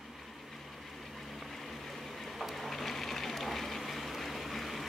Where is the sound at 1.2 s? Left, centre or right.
Centre.